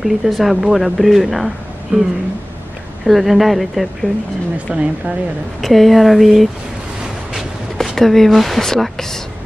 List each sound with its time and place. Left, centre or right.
0.0 s speech: centre
1.9 s speech: right
3.1 s speech: centre
4.7 s speech: right
5.6 s speech: centre
7.8 s speech: centre